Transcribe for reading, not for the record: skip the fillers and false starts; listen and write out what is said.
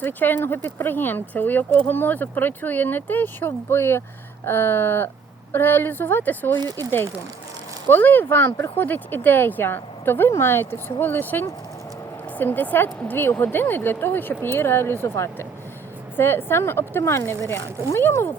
Звичайного підприємця, у якого мозок працює не те, щоб реалізувати свою ідею. Коли вам приходить ідея, то ви маєте всього лише 72 години для того, щоб її реалізувати. Це саме оптимальний варіант. У моєму